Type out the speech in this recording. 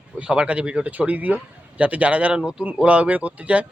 সবার কাছে ভিডিওটা ছড়িয়ে দিও, যাতে যারা যারা নতুন ওলা উবের করতে চায়।